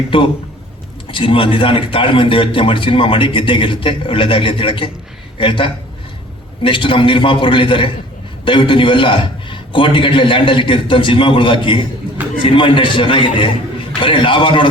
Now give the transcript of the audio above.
ಇಟ್ಟು ಸಿನಿಮಾ ನಿಧಾನಕ್ಕೆ ತಾಳ್ಮೆಯಿಂದ ಯೋಚನೆ ಮಾಡಿ ಸಿನಿಮಾ ಮಾಡಿ, ಗೆದ್ದೇ ಗೆಲ್ಲುತ್ತೆ. ಒಳ್ಳೇದಾಗಲಿ ಅಂತ ಹೇಳಕ್ಕೆ ಹೇಳ್ತಾ, ನೆಕ್ಸ್ಟ್ ನಮ್ಮ ನಿರ್ಮಾಪಕರುಗಳಿದ್ದಾರೆ. ದಯವಿಟ್ಟು ನೀವೆಲ್ಲ ಕೋಟಿಗಟ್ಟಲೆ ಲ್ಯಾಂಡಲ್ಲಿ ಇಟ್ಟಿರ್ತಂದು ಸಿನಿಮಾಗಳಿಗೆ ಹಾಕಿ. ಸಿನಿಮಾ ಇಂಡಸ್ಟ್ರಿ ಚೆನ್ನಾಗಿದೆ. ಬರೀ ಲಾಭ ನೋಡೋದು.